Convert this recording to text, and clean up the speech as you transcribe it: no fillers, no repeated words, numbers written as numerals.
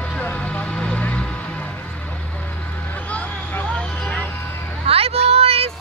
Hi boys!